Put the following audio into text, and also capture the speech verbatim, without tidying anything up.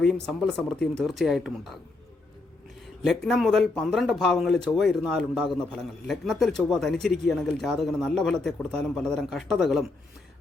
സമ്പൽ സമൃദ്ധിയും തീർച്ചയായിട്ടും ഉണ്ടാകും. ലഗ്നം മുതൽ പന്ത്രണ്ട് ഭാവങ്ങളിൽ ചൊവ്വ ഇരുന്നാൽ ഉണ്ടാകുന്ന ഫലങ്ങൾ. ലഗ്നത്തിൽ ചൊവ്വ തനിച്ചിരിക്കുകയാണെങ്കിൽ ജാതകന് നല്ല ഫലത്തെ കൊടുത്താലും പലതരം കഷ്ടതകളും.